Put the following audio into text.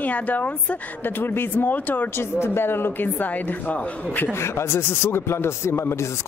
Add-ons that will be small torches to better look inside. Ah, okay. Also es ist so geplant, dass es eben einmal dieses